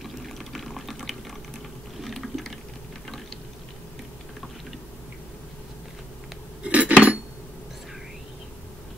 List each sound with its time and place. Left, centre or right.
0.0 s fill: centre
2.0 s water: centre
6.6 s cutlery: right